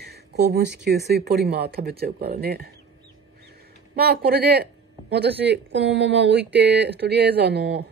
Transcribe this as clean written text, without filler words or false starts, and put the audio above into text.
高分子吸水ポリマー食べちゃうからね。まあこれで、私、このまま置いて、とりあえず。